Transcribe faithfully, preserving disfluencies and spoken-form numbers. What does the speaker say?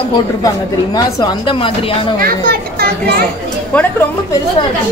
போட்டிருப்பாங்க தெரியுமா? ஸோ அந்த மாதிரியான ஒரு உனக்கு ரொம்ப பெருசா இருக்கு.